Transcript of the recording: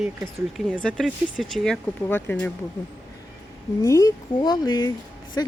Каструльки. Ні, за 3000 я купувати не буду. Ніколи. Це